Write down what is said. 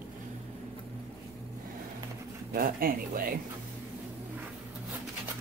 But anyway.